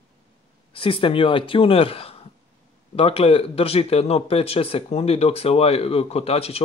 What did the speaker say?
System UI Tuner, dakle držite jedno 5-6 sekundi dok se ovaj kotačić.